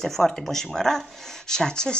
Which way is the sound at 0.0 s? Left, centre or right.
Centre.